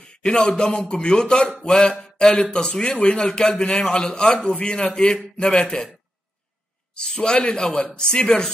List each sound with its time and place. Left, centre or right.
0.0 s speech: left
1.6 s a sound: left
2.5 s speech: left
6.9 s a man's voice: left